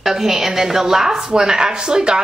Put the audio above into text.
Okay, and then the last one, I actually got